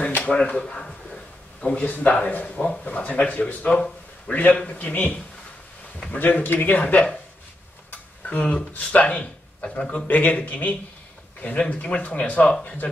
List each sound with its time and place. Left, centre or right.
0.0 s a sound: left
0.3 s a man's voice: centre; by 6.8 s left
6.8 s speech: left
8.3 s a man's voice: left